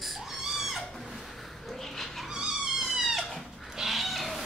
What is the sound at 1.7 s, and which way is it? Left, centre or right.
Cat, centre.